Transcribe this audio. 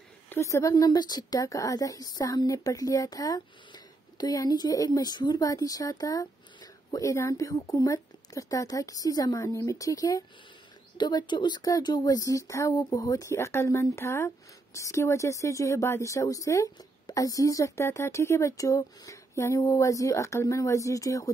तो सबक नंबर छठा का आधा हिस्सा हमने पढ़ लिया था। तो यानी जो एक मशहूर बादशाह था, वो ईरान पे हुकूमत करता था किसी ज़माने में, ठीक है। तो बच्चों, उसका जो वज़ीर था वो बहुत ही अक्लमंद था, जिसकी वजह से जो है बादशाह उसे अजीज़ रखता था, ठीक है बच्चों। यानी वो वज़ीर, अक्लमंद वज़ीर जो है।